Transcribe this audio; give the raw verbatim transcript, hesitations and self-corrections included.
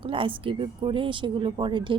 Ice cube করে সেগুলো পরে ঢেলে।